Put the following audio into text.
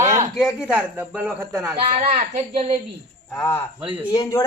એમ કે તાર ડબલ વખત તને આલશે. તારા હાથે જ જલેબી. હા. મળી જશે. એન જોડે.